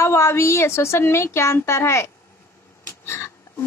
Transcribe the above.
अवायवीय श्वसन में क्या अंतर है?